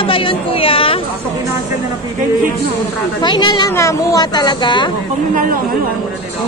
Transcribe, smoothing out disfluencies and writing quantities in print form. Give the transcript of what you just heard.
Ba yun, kuya? Final na MOA talaga? Pag nanalo ang ano.